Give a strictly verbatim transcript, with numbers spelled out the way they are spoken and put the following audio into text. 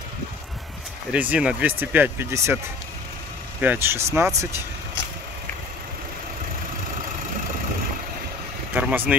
Резина двести пять пятьдесят пять шестнадцать. Тормозные.